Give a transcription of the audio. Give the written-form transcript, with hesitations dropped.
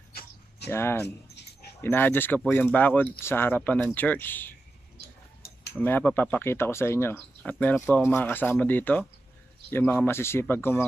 Yan. Ina-adjust ko po yung bakod sa harapan ng church. Mamaya pa papakita ko sa inyo. At meron po akong mga kasama dito, yung mga masisipag kong mga